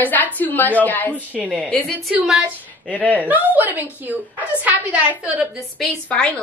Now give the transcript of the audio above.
Is that too much, guys? You're pushing it. Is it too much? It is. No, it would have been cute. I'm just happy that I filled up this space finally.